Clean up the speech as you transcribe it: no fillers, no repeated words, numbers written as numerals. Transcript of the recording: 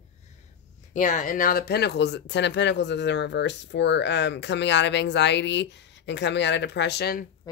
Yeah, and now the Pentacles, Ten of Pentacles is in reverse for coming out of anxiety and coming out of depression.